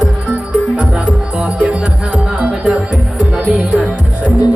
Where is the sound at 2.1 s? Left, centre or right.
Centre.